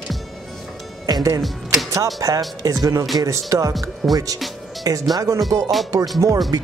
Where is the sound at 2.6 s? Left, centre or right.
Right.